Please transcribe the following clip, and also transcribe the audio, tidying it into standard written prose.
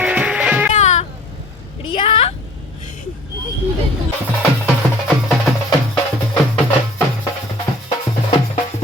Riya.